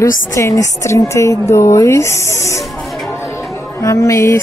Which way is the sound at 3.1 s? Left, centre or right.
Left.